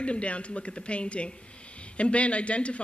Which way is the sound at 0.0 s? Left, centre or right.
Left.